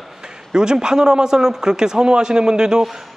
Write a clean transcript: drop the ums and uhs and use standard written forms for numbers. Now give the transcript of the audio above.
요즘 파노라마 선루프 그렇게 선호하시는 분들도